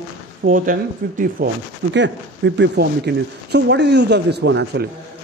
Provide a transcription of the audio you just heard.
Fourth and fifth form. Okay, fifth form we can use. So what is the use of this one actually?